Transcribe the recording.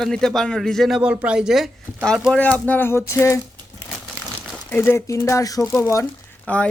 নিতে পারেন রিজনেবল প্রাইজে। তারপরে আপনারা হচ্ছে এই যে কিন্ডার শোকোবন।